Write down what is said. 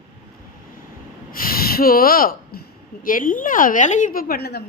So எல்லா வேலையும் இப்போ பண்ணுது.